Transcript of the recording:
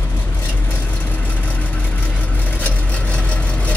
(no speech)